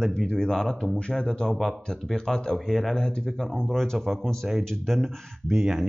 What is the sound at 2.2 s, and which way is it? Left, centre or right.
Speech, centre.